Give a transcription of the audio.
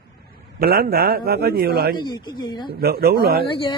Blender có nhiều loại. Cái gì đó. Đủ loại. Nó.